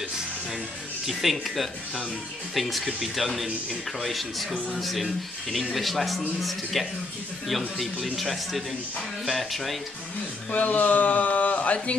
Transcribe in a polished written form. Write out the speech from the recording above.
And do you think that things could be done in Croatian schools, in English lessons, to get young people interested in fair trade? Well, I think.